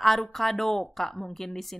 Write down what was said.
Aruka douka mungkin di sini.